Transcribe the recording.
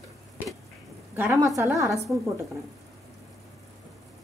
கரம் மசாலா அரை ஸ்பூன் போட்டுக்கிறேன்.